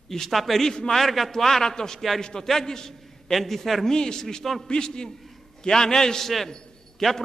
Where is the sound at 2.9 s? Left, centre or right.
Centre.